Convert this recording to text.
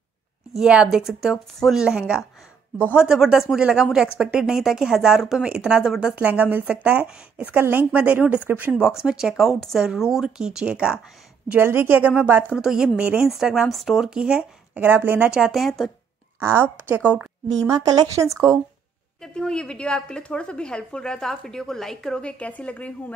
ये आप देख सकते हो फुल लहंगा, बहुत ज़बरदस्त मुझे लगा, मुझे एक्सपेक्टेड नहीं था कि 1000 रुपये में इतना ज़बरदस्त लहंगा मिल सकता है। इसका लिंक मैं दे रही हूँ डिस्क्रिप्शन बॉक्स में, चेकआउट ज़रूर कीजिएगा। ज्वेलरी की अगर मैं बात करूँ तो ये मेरे इंस्टाग्राम स्टोर की है, अगर आप लेना चाहते हैं तो आप चेकआउट नीमा कलेक्शंस को। करती हूँ ये वीडियो आपके लिए थोड़ा सा भी हेल्पफुल रहा तो आप वीडियो को लाइक करोगे। कैसी लग रही हूँ।